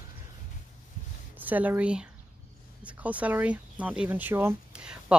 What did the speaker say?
Celery. Is it called celery? Not even sure. But